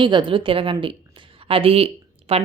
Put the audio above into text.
గదులు తిరగండి. అది.